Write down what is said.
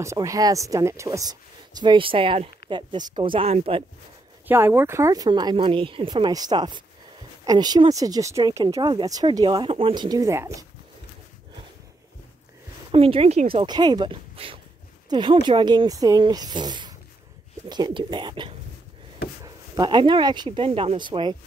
Or has done it to us. It's very sad that this goes on, but yeah, I work hard for my money and for my stuff. And if she wants to just drink and drug, that's her deal. I don't want to do that. I mean, drinking's okay, but the whole drugging thing, you can't do that. But I've never actually been down this way.